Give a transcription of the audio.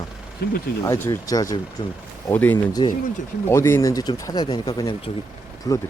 신분증 좀. 아니, 제가 지금 좀 어디에 있는지 신분증, 신분증. 어디에 있는지 좀 찾아야 되니까 그냥 저기 불러드려요.